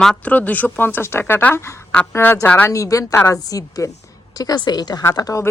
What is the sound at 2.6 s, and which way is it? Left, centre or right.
A woman's voice, left.